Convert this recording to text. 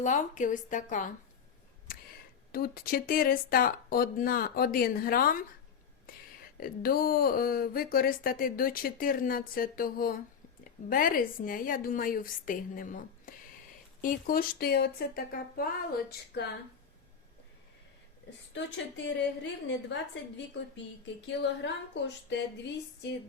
Лавки ось така. Тут 401 грам. Використати до 14 березня, я думаю, встигнемо. І коштує оце така палочка 104 гривни 22 копійки. Кілограм коштує 200.